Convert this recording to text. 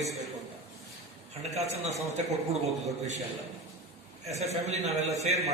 ಅಂತ. ಹಣಕಾಸನ್ನ ಸಂಸ್ಥೆ ಕೊಟ್ಬಿಡ್ಬೋದು, ದೊಡ್ಡ ವಿಷಯ ಅಲ್ಲ. As A family ನಾವೆಲ್ಲ ಸೇರ್.